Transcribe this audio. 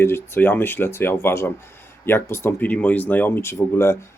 Co ja myślę, co ja uważam, jak postąpili moi znajomi, czy w ogóle.